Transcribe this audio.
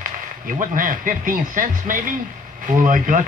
You wouldn't have 15 cents, maybe? All I got.